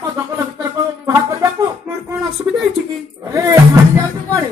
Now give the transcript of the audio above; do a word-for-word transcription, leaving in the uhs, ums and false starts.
ଜଙ୍ଗଲ ଭିତରେ ବିବାହ କରିବାକୁ? ମୋର କଣ ଅସୁବିଧା ହେଇଛି କି? ଏ ମାରି ଯାଉଛୁ କୁଆଡେ?